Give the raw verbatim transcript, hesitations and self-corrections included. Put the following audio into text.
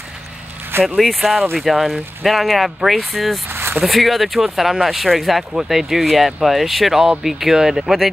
At least that'll be done. Then I'm gonna have braces with a few other tools that I'm not sure exactly what they do yet, but it should all be good. What they